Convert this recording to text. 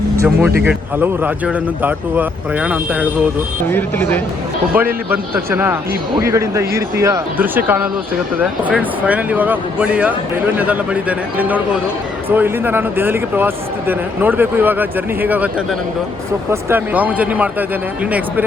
Jammu ticket. ಹಲವು ರಾಜ್ಯಗಳನ್ನು ದಾಟುವ ಪ್ರಯಾಣ ಅಂತ ಹೇಳ್ಬಹುದು. ಈ ರೀತಿಲಿದೆ. ಹುಬ್ಬಳ್ಳಿಯಲ್ಲಿ ಬಂದ ತಕ್ಷಣ ಈ ಬೋಗಿಗಳಿಂದ ಈ ರೀತಿಯ ದೃಶ್ಯ ಕಾಣಲು ಸಿಗುತ್ತದೆ. ಫ್ರೆಂಡ್ಸ್, ಫೈನಲ್ ಇವಾಗ ಹುಬ್ಬಳ್ಳಿಯ ರೈಲ್ವೆ ನಿಲ್ದಾಣ ಬಳಿ ಇದ್ದೇನೆ. ಇಲ್ಲಿ ನೋಡಬಹುದು. ಸೊ ಇಲ್ಲಿಂದ ನಾನು ದೆಹಲಿಗೆ ಪ್ರವಾಸಿಸುತ್ತಿದ್ದೇನೆ. ನೋಡ್ಬೇಕು ಇವಾಗ ಜರ್ನಿ ಹೇಗಾಗುತ್ತೆ ಅಂತ ನಮ್ದು. So first time long journey ಮಾಡ್ತಾ ಇದ್ದೇನೆ. ಇಲ್ಲಿನ ಎಕ್ಸ್ಪೀರಿಯನ್ಸ್.